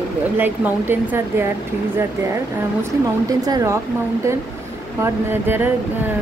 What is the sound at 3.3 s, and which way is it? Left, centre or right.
Speech, centre.